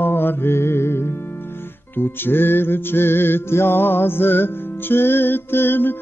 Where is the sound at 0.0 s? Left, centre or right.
Left.